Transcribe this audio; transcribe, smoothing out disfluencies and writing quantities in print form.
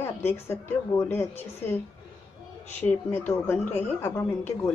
आप देख सकते हो गोले अच्छे से शेप में तो बन रहे हैं। अब हम इनके गोले।